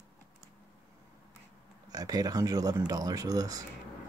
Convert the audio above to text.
I paid $111 for this.